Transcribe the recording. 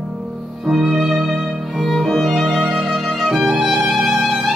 (no speech)